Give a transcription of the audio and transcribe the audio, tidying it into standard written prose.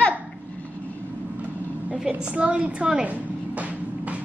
Look! If it's slowly turning.